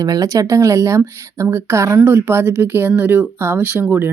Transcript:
വെള്ളച്ചാട്ടങ്ങളെല്ലാം നമുക്ക് കറണ്ട് ഉൽപ്പാദിപ്പിക്കുക എന്നൊരു ആവശ്യം കൂടിയുണ്ട്.